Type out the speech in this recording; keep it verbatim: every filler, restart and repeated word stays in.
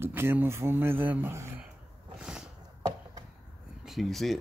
The camera for me there. Can you see it?